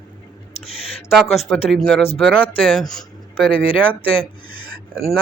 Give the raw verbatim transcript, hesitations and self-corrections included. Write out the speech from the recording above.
Також потрібно розбирати, перевіряти.